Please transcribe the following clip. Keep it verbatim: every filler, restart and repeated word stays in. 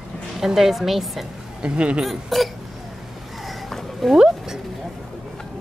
And there's Mason. Whoop!